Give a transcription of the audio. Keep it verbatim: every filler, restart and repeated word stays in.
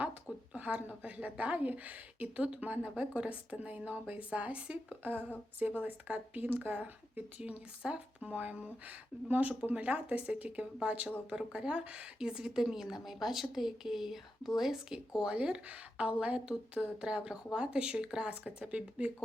Гарно виглядає. І тут в мене використаний новий засіб. З'явилась така пінка від ЮНІСЕФ, по-моєму. Можу помилятися, тільки бачила у перукаря, із вітамінами. І бачите, який близький колір, але тут треба врахувати, що і краска ця.